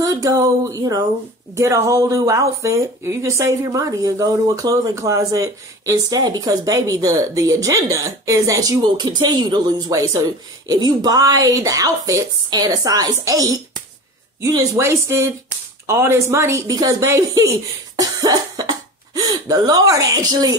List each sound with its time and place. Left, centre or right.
0.0 s speech: centre
17.9 s cough: centre